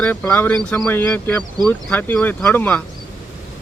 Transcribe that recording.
Flowering સમયે કે ફૂટ થતી હોય થડમાં.